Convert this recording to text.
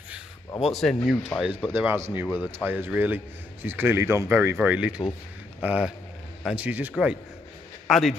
I won't say new tyres, but they're as new as the tyres really. She's clearly done very, very little, and she's just great. Added